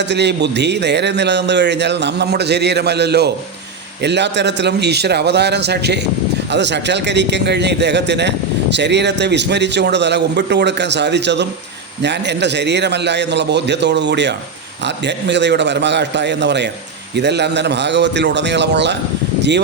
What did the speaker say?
ഈ ബുദ്ധി നേരെ നിലനിന്ന് കഴിഞ്ഞാൽ നാം നമ്മുടെ ശരീരമല്ലല്ലോ. എല്ലാ തരത്തിലും ഈശ്വര അവതാരം അത് സാക്ഷാത്കരിക്കാൻ കഴിഞ്ഞ ഇദ്ദേഹത്തിന് ശരീരത്തെ വിസ്മരിച്ചുകൊണ്ട് തല കുമ്പിട്ട് കൊടുക്കാൻ സാധിച്ചതും ഞാൻ എന്റെ ശരീരമല്ല എന്നുള്ള ബോധ്യത്തോടു കൂടിയാണ്. ആധ്യാത്മികതയുടെ പരമകാഷ്ഠ എന്ന് പറയാം. ഇതെല്ലാം തന്നെ ഭാഗവത്തിലുടനീളമുള്ള.